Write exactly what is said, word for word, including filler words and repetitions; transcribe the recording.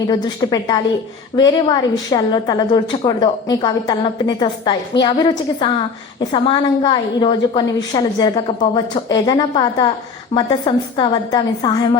మీరు దృష్టి పెట్టాలి. వేరే వారి విషయాల్లో తలదూర్చకూడదు. మీకు అవి తలనొప్పిని తెస్తాయి. మీ అభిరుచికి సమానంగా ఈరోజు కొన్ని విషయాలు జరగకపోవచ్చు. ఏదైనా పాత మత సంస్థ వద్ద మీ సహాయం.